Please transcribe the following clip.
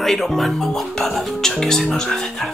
Iron Man. Vamos para la ducha que se nos hace tarde.